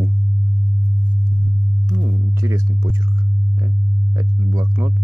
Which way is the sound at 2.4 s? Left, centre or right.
Centre.